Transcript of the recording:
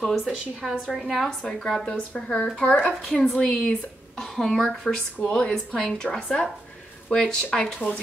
Clothes that she has right now, so I grabbed those for her. Part of Kinslee's homework for school is playing dress up, which I've told you